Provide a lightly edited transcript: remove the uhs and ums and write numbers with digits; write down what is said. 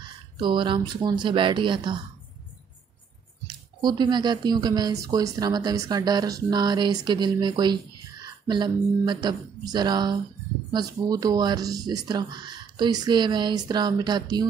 तो आराम सुकून से बैठ गया था। खुद भी मैं कहती हूँ कि मैं इसको इस तरह मतलब इसका डर ना रहे इसके दिल में कोई मतलब ज़रा मजबूत हो और इस तरह, तो इसलिए मैं इस तरह बिठाती हूँ।